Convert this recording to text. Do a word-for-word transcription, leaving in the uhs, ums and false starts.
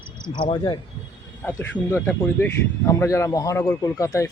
ভাবা যায় এত সুন্দর একটা পরিবেশ। আমরা যারা মহানগর কলকাতায়।